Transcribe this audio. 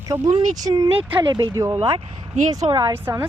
Bunun için ne talep ediyorlar diye sorarsanız.